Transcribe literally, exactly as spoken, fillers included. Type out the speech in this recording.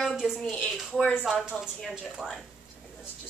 Gives me a horizontal tangent line. Sorry, let's just